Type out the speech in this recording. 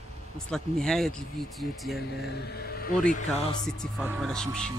وصلت نهاية الفيديو ديال اوريكا وسيتي فاطمة لاش مشينا.